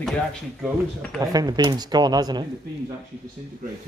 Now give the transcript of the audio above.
It actually goes up there. I think the beam's gone, hasn't it? I think the beam's actually disintegrated.